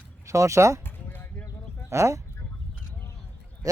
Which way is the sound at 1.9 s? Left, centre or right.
Right.